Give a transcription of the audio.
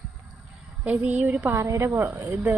അതായത് ഈ ഒരു പാറയുടെ ഇത്.